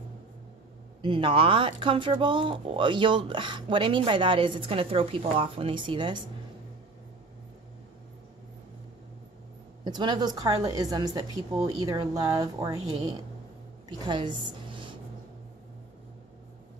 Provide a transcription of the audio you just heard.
Not comfortable. What I mean by that is it's going to throw people off when they see this. It's one of those Carla-isms that people either love or hate because